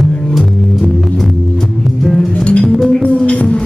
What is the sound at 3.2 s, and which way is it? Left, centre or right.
Music, left.